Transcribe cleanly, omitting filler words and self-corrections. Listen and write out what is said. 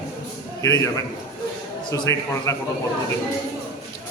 হেরে যাবেন না। সুসাইড করাটা কোনো পদ্ধতি নয়।